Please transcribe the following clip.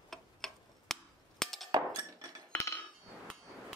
(no speech)